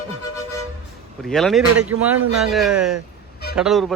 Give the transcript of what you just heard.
ஒரு இளநீர் கிடைக்குமான்னு நாங்கள் கடலூர்.